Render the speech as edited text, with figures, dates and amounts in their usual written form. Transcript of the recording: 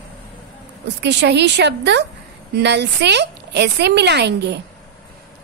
उसके सही शब्द नल से ऐसे मिलाएंगे।